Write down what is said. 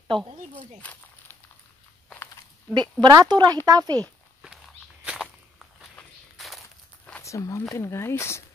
To. Di, barato ra Getafe. It's a mountain, guys.